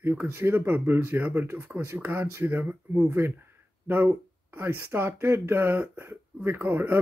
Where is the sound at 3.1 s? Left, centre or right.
Right.